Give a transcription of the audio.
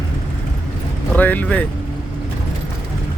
Railway.